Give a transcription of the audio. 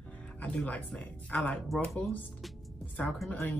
I do like snacks. I like Ruffles, sour cream and onion.